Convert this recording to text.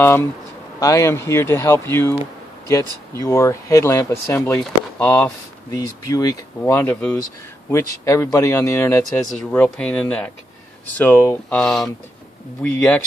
I am here to help you get your headlamp assembly off these Buick Rendezvous, which everybody on the internet says is a real pain in the neck. So we